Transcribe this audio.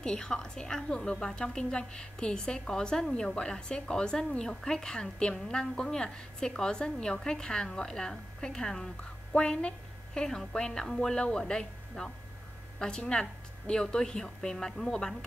Thì họ sẽ áp dụng được vào trong kinh doanh, thì sẽ có rất nhiều, gọi là sẽ có rất nhiều khách hàng tiềm năng, cũng như là sẽ có rất nhiều khách hàng gọi là khách hàng quen ấy, khách hàng quen đã mua lâu ở đây. Đó, đó chính là điều tôi hiểu về mặt mua bán.